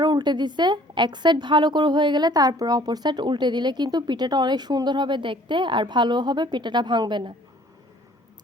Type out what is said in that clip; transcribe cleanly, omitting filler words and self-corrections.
উল্টে দিছে। এক সাইড ভালো করে হয়ে গেলে তারপর অপর সাইড উল্টে দিলে কিন্তু পিঠাটা অনেক সুন্দর হবে দেখতে আর ভালো হবে, পিঠাটা ভাঙবে না।